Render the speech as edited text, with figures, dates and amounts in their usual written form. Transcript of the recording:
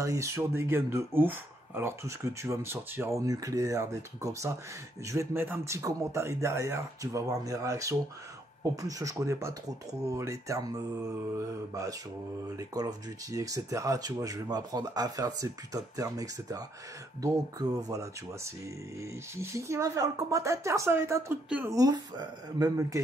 Sur des games de ouf. Alors tout ce que tu vas me sortir en nucléaire, des trucs comme ça, je vais te mettre un petit commentaire derrière, tu vas voir mes réactions. En plus, je connais pas trop trop les termes bah, sur les Call of Duty, etc. Tu vois, je vais m'apprendre à faire ces putains de termes, etc. Donc voilà, tu vois, c'est qui va faire le commentateur, ça va être un truc de ouf. Même.